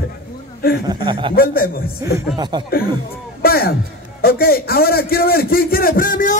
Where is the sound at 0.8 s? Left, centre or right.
Right.